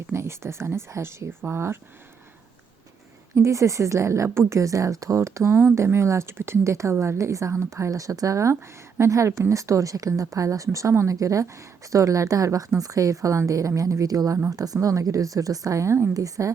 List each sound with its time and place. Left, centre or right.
0.1 s speech: right
3.3 s a woman's voice: right
5.5 s a woman's voice: right
16.1 s a woman's voice: right